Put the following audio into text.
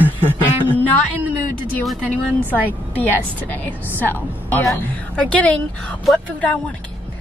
I'm not in the mood to deal with anyone's like BS today. So we are getting what food I want to get.